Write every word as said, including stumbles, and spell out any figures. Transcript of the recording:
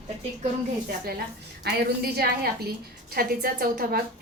तर टिक करून घ्यायचं आहे आपल्याला. आणि रुंदी जी आहे आपली छातीचा चौथा भाग.